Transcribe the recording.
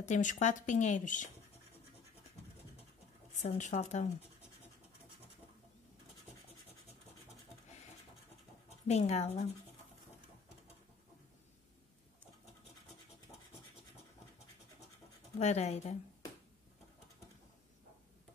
Temos 4 pinheiros, só nos falta um. Bengala, lareira.